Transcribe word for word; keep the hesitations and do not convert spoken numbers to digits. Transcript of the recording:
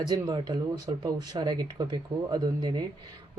ಗಾಜಿನ ಬಾಟಲು ಸ್ವಲ್ಪ ಹುಷಾರಾಗಿ ಇಟ್ಕೋಬೇಕು, ಅದೊಂದೇ.